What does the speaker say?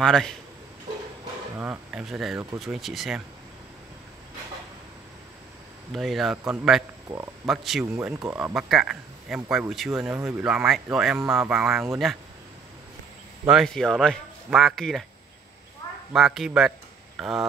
Hoa đây. Đó, em sẽ để cho cô chú anh chị xem. Đây là con bẹt của bác Triều Nguyễn của Bắc Cạn. Em quay buổi trưa nó hơi bị loa máy. Rồi em vào hàng luôn nhá. Đây thì ở đây 3 ki này. 3 ki bẹt.